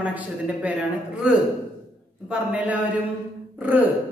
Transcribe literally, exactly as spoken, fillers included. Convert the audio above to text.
അക്ഷരത്തിന്റെ പേരാണ് റ്. പറഞ്ഞെല്ലാവരും റ്.